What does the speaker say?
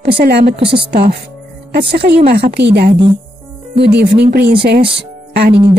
Pasalamat ko sa staff at saka yumakap kay Daddy. "Good evening, Princess," ani ni.